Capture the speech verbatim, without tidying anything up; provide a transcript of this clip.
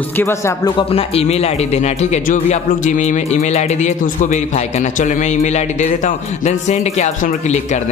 उसके बाद से आप लोग को अपना ईमेल आईडी देना है, ठीक है। जो भी आप लोग Gmail email ID दिए तो उसको वेरीफाई करना। चलो मैं ईमेल आईडी दे देता हूँ, then send के ऑप्शन पर क्लिक कर देना।